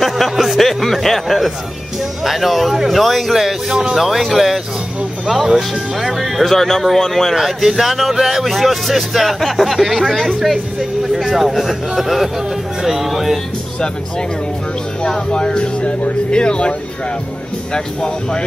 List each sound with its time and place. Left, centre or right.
0.0 s a sound: centre
0.6 s speech: centre
3.7 s speech: centre
15.1 s speech: left
17.7 s speech: left